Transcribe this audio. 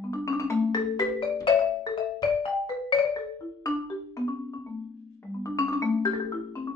(no speech)